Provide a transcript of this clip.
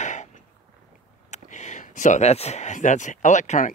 So that's electronic.